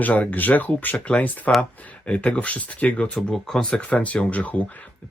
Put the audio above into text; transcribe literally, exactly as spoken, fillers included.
Grzechu, przekleństwa, tego wszystkiego, co było konsekwencją grzechu.